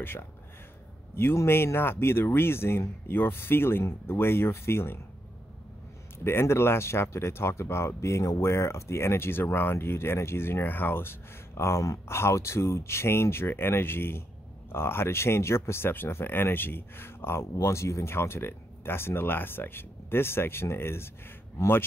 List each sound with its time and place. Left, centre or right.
0.0 s speech: left
6.1 s speech: left
12.1 s speech: left